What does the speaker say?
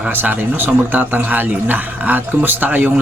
Kasari, no? So magtatanghali na. At kumusta kayong